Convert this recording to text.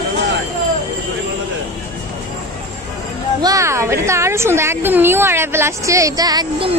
Wow, এটা তো আরো সুন্দর, একদম নিউ অ্যারাইভেল আসছে, এটা একদম।